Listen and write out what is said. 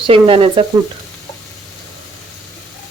शेंगदाण्याचा कूट.